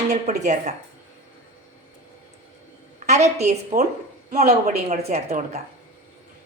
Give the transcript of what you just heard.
മഞ്ഞൾപ്പൊടി ചേർക്കാം. അര ടീസ്പൂൺ മുളക് പൊടിയും കൂടെ ചേർത്ത് കൊടുക്കാം.